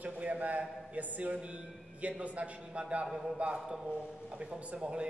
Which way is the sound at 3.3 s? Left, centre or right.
Right.